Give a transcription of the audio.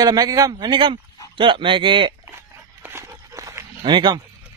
चलो मैगी कम, हनी कम, चलो मैगी, हनी कम।